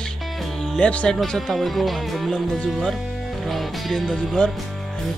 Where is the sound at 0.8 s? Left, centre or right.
Left.